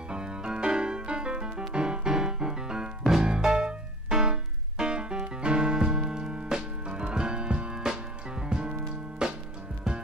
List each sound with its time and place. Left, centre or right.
0.1 s music: right